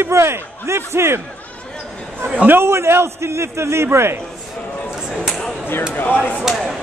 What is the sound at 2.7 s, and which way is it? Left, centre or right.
Speech, right.